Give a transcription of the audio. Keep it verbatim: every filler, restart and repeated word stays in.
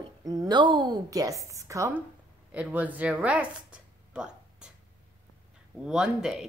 No guests come. It was a rest. But one day.